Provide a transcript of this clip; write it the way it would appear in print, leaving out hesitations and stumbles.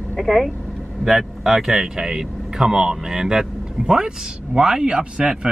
Okay? That, okay, Kate, come on, man. That, what? Why are you upset for